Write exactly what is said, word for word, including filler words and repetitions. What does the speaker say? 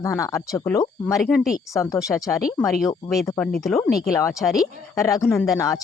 ప్రధాన అర్చకులు మరిగంటి సంతోషాచారి మరియు వేద పండితులు నిఖిల ఆచారి, రఘునందన్ ఆచారి.